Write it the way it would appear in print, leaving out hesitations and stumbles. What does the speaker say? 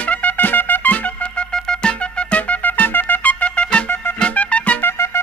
(no speech)